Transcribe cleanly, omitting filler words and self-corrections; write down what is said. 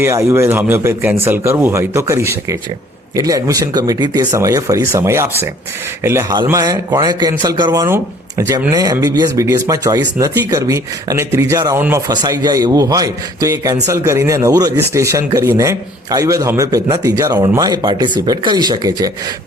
Ayurveda, homeopath cancel કરવું હોય તો કરી શકે છે. એટલે એડમિશન કમિટી તે સમયે ફરી સમય આપશે. એટલે હાલમાં કોણે કેન્સલ કરવાનું? જેમને એમબીબીએસ, બીડીએસમાં ચોઈસ નથી કરવી અને ત્રીજા રાઉન્ડમાં ફસાઈ જાય એવું હોય તો એ કેન્સલ કરીને નવું રજિસ્ટ્રેશન કરીને આયુર્વેદ, હોમિયોપેથના ત્રીજા રાઉન્ડમાં એ પાર્ટિસિપેટ કરી શકે છે.